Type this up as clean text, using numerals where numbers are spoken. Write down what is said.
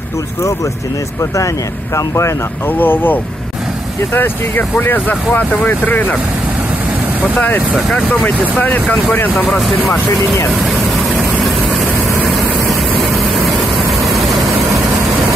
В Тульской области на испытаниях комбайна Ловол. Китайский Геркулес захватывает рынок. Пытается. Как думаете, станет конкурентом Ростсельмаш или нет?